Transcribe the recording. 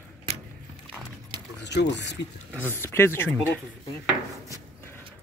За что его зацепить-то? Зацепляй за что-нибудь.